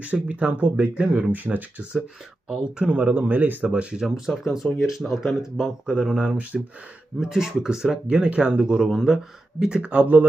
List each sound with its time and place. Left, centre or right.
0.0 s speech: right; by 2.9 s centre
2.9 s speech: right
3.7 s speech: right
4.0 s speech: centre; by 6.6 s right
7.2 s speech: centre
8.1 s speech: right